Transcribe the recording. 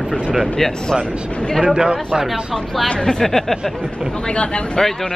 For today. Yes. Platters. When in doubt, platters. Now called Platters. Oh my god, that was All right, Donut.